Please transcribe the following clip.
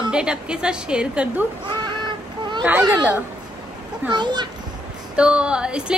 Update आपके साथ share कर दूँ। काय झालं? हाँ, तो इसलिए।